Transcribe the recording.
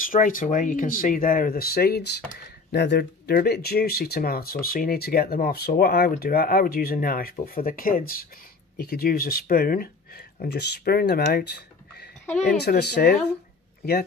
Straight away you can see there are the seeds. Now they're a bit juicy tomatoes, so you need to get them off. So what I would do, I would use a knife, but for the kids you could use a spoon and just spoon them out into the sieve. Yeah,